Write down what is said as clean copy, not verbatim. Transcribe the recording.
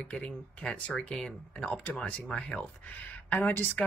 Getting cancer again and optimizing my health. And I discovered